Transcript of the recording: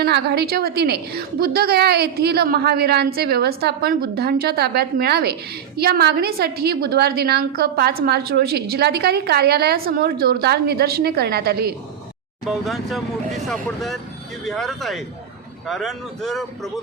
आघाडीच्या वतीने बुद्धगया येथील महावीरांचे व्यवस्थापन बुद्धांच्या ताब्यात मिळावे या मागणीसाठी बुधवार दिनांक 5 मार्च रोजी जिल्हाधिकारी कार्यालयासमोर जोरदार निदर्शने करण्यात आली. बौद्धांच्या मूर्ती सापडत आहेत, ती विहारच आहेत. कारण जर प्रभू.